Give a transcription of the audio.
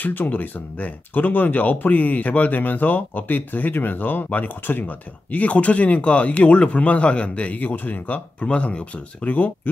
쉴 정도로 있었는데, 그런 건 이제 어플이 개발되면서 업데이트 해주면서 많이 고쳐진 것 같아요. 이게 고쳐지니까, 이게 원래 불만사항이었는데 이게 고쳐지니까 불만사항이 없어졌어요. 그리고